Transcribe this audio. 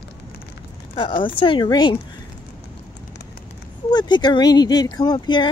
Uh-oh, it's starting to rain. Who would pick a rainy day to come up here?